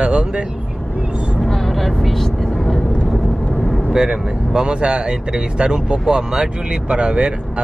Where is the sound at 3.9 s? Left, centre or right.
Right.